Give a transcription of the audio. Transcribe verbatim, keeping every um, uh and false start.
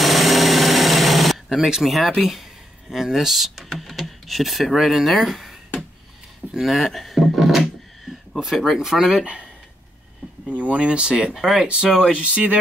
That makes me happy. And this should fit right in there. And that will fit right in front of it. And you won't even see it. All right, so as you see there,